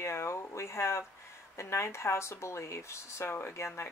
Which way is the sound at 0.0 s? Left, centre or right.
Left.